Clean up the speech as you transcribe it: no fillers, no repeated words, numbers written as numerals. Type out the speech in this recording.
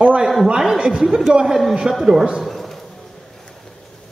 All right, Ryan, if you could go ahead and shut the doors.